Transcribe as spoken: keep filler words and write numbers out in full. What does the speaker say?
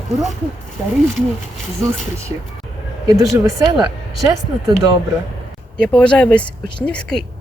Уроки та різні зустрічі. Я дуже весела, чесна та добра. Я поважаю весь учнівський.